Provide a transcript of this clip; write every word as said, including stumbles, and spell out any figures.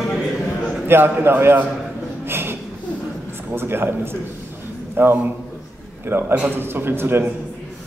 Ja, genau, ja. Das große Geheimnis. Ähm, genau, einfach so, so viel zu den.